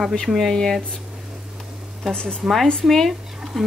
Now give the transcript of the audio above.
Habe ich mir jetzt, das ist Maismehl.